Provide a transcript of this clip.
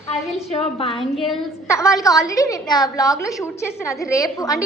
I will show bangles. వాళ్ళకి already vlog లో shoot చేస్తాను, అది రేపు అంటే.